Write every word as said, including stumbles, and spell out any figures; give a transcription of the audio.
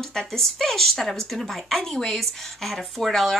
That this fish that I was gonna buy anyways, I had a four dollar